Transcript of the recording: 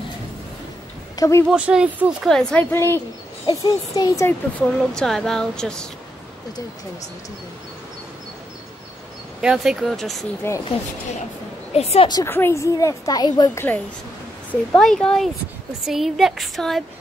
Can we watch the lift doors close? Hopefully, if it stays open for a long time, I'll just... They don't close though, do they? Yeah, I think we'll just leave it. It's such a crazy lift that it won't close. So bye guys, we'll see you next time.